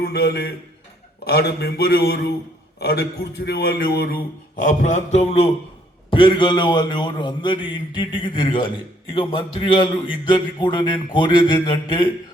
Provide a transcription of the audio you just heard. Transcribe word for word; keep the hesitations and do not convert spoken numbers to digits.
ఉండాలి, ఆడ మెంబర్ ఎవరు, ఆడ కూర్చునే వాళ్ళు ఎవరు, ఆ ప్రాంతంలో పేరు గల వాళ్ళు ఎవరు, అందరి ఇంటింటికి తిరగాలి. ఇక మంత్రి గారు ఇద్దరిని కూడా నేను కోరేది ఏంటంటే.